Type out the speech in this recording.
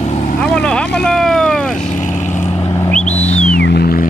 Vámonos, vámonos.